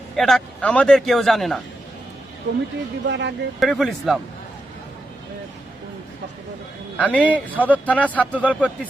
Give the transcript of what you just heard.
এটা আমাদের কেউ জানে না। কমিটি দিবার আগে শরীফুল ইসলাম, আমি সদর থানা ছাত্রদল করতেছি।